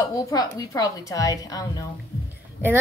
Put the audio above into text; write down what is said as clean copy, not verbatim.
We probably tied. I don't know. And